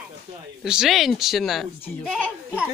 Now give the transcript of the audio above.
Женщина.